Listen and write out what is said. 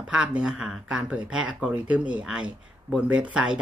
ภาพเนื้อหาการเผยแพร่อัลกอริทึม AI บนเว็บไซต์